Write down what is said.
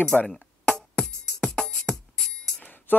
பாருங்க. ஸோ